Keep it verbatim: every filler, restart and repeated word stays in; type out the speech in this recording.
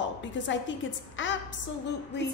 Because I think it's absolutely